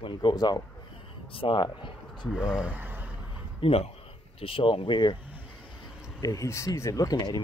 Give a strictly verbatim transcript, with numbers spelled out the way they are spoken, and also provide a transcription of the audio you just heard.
When he goes outside to, uh, you know, to show him where he sees it looking at him.